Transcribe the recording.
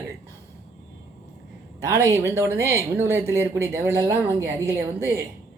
தாடகை விழுந்தவுடனே விண்ணுலகத்தில் இருக்கக்கூடிய தேவர்களெல்லாம் அங்கே அருகிலே வந்து